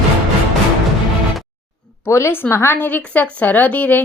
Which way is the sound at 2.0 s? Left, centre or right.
Left.